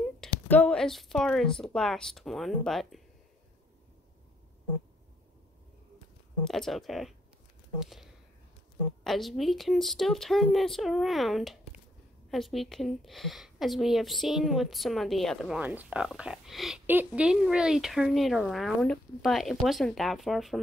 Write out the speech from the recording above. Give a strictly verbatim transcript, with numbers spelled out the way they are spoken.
Didn't go as far as the last one, but that's okay. As we can still turn this around, as we can, as we have seen with some of the other ones. Okay. It didn't really turn it around, but it wasn't that far from.